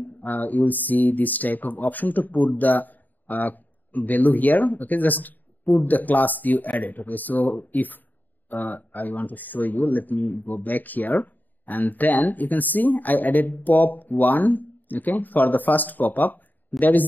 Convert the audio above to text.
You will see this type of option to put the value here. Okay, just put the class you added. Okay, so if I want to show you, let me go back here, and then you can see I added pop1. Okay, for the first pop-up, there is